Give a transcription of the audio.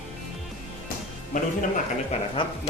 มาดูที่น้ำหนักกันดีกว่านะครับ